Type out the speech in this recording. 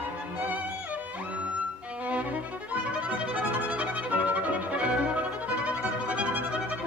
(no speech)